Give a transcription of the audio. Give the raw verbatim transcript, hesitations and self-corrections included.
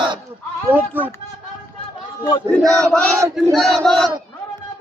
জিন্দাবাদ, জিন্দাবাদ।